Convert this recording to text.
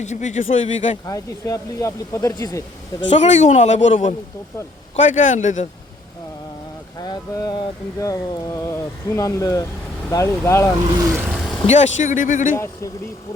Peachy सोय बी काय? खायची सोय आपली आपली पदरचीच आहे. सगळं घेऊन आलाय, बरोबर. टोटल. काय काय आणलंय तर? खायचं तुमचं चून आणलं, डाळ आणली. गॅस, शेगडी बिगडी? गॅस, शेगडी.